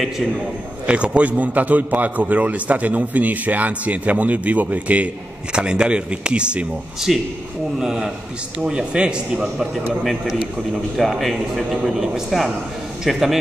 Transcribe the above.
Vecchi e nuovi. Ecco, poi smontato il palco, però l'estate non finisce, anzi entriamo nel vivo perché il calendario è ricchissimo. Sì, un Pistoia Festival particolarmente ricco di novità è in effetti quello di quest'anno. Certamente.